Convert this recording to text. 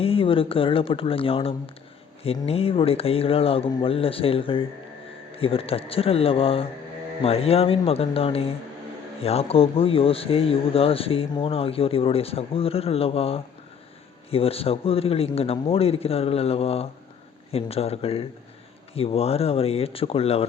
இவருக்கு அருளப்பட்டுள்ள ஞானம்! என்னே இவருடைய கைகளால் ஆகும் வல்ல செயல்கள்! இவர் தச்சர் அல்லவா? மரியாவின் மகன்தானே? யாக்கோபு, யோசே, யூதா, சீமோன் ஆகியோர் இவருடைய சகோதரர் அல்லவா? இவர் சகோதரிகள் இங்கு நம்மோடு இருக்கிறார்கள் அல்லவா? என்றார்கள். இவ்வாறு அவரை ஏற்றுக்கொள்ள.